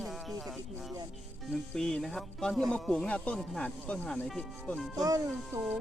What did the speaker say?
1 ปีกับอีก1 เดือน 1 ปีนะครับ ตอนที่มาปลูกเนี่ยต้นขนาดไหนพี่ต้น ต้นสู